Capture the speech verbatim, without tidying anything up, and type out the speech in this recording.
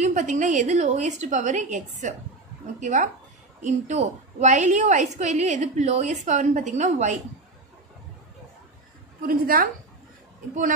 பார்த்தீங்கன்னா எது lowest power? X, ஓகேவா? இன்டூ ஒய்லேயும் ஒய் ஸ்கொயர்லேயும் எது லோயஸ்ட் பவர்னு பார்த்தீங்கன்னா ஒய். புரிஞ்சுதா? இப்போ.